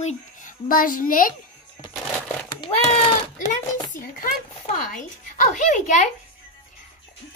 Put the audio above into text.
Muslin? Well, let me see. I can't find. Oh, here we go.